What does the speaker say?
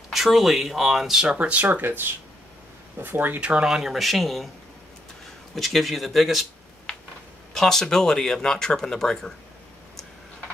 Truly on separate circuits before you turn on your machine, which gives you the biggest possibility of not tripping the breaker.